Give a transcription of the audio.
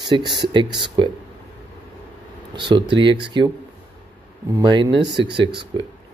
6x square. So 3x cube minus 6x square.